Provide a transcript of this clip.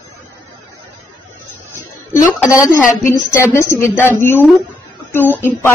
Lok Adalat have been established with the view to